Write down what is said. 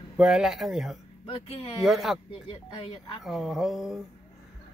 Bơ lĕ đŏng i hơ. Bơ geh. Yot ăk. Yot ăk.